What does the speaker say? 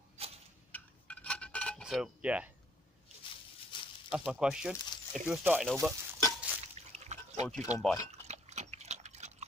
So yeah, that's my question. If you were starting over, what would you go and buy?